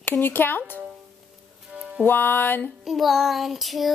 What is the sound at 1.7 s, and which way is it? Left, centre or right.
Music, right.